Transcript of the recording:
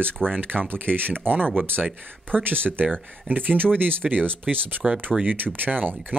This grand complication on our website, purchase it there, and if you enjoy these videos, please subscribe to our YouTube channel. You can